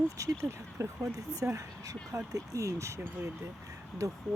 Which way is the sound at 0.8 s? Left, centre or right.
Right.